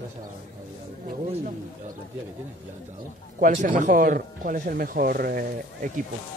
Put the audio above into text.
Al juego y a la plantilla que tiene y al entrenador. ¿Cuál es el mejor equipo?